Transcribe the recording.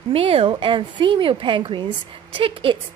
Male and female penguins take it